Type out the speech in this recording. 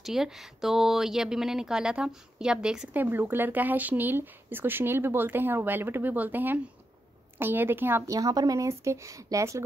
Year. तो ये अभी मैंने निकाला था। ये आप देख सकते हैं ब्लू कलर का है शनील, इसको शनील भी बोलते हैं और वेलवेट भी बोलते हैं। ये देखें आप, यहाँ पर मैंने इसके लेस।